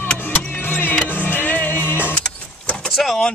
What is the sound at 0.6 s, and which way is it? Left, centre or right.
Vehicle, left.